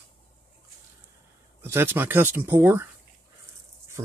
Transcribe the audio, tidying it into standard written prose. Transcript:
But that's my custom pour.